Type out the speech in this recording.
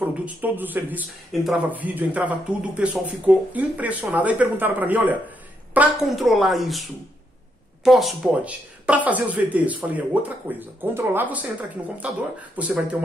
Produtos, todos os serviços, entrava vídeo, entrava tudo, o pessoal ficou impressionado. Aí perguntaram para mim, olha, para controlar isso, posso? Pode. Para fazer os VTs, falei, é outra coisa. Controlar, você entra aqui no computador, você vai ter uma